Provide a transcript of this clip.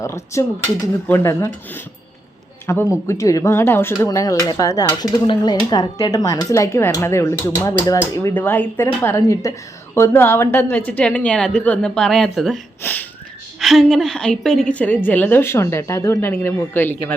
നിറച്ച് മുക്കുറ്റി നിൽപ്പുണ്ടെന്ന്. അപ്പോൾ മുക്കുറ്റി ഒരുപാട് ഔഷധ ഗുണങ്ങളല്ലേ. അപ്പോൾ അത് ഔഷധ ഗുണങ്ങൾ എനിക്ക് കറക്റ്റായിട്ട് മനസ്സിലാക്കി വരണതേ ഉള്ളൂ. ചുമ്മാ വിടുവായിത്തരം പറഞ്ഞിട്ട് ഒന്നും ആവണ്ടെന്ന് വെച്ചിട്ടാണ് ഞാൻ അധികം ഒന്നും പറയാത്തത്. അങ്ങനെ ഇപ്പം എനിക്ക് ചെറിയ ജലദോഷമുണ്ട് കേട്ടോ, അതുകൊണ്ടാണ് ഇങ്ങനെ മൂക്ക് വലിക്കുന്നത്.